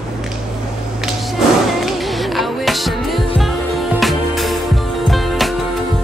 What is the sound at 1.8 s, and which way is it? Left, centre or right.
Music, centre.